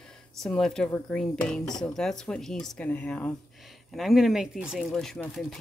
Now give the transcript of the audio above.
Some leftover green beans, so that's what he's going to have. And I'm going to make these English muffin.